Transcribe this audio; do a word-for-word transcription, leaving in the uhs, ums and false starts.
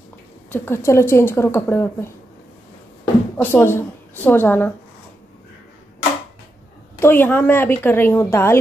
चलो चेंज करो कपड़े वपड़े और सो जा, सो जाना। तो यहाँ मैं अभी कर रही हूँ दाल।